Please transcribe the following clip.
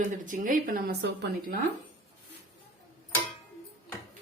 வந்துடுச்சுங்க. இப்போ நம்ம சர்வ் பண்ணிக்கலாம்.